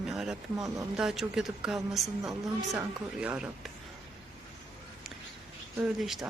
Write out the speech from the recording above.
Ya Rabbim Allah'ım, daha çok yatıp kalmasın da Allah'ım sen koru ya Rabbim. Öyle işte.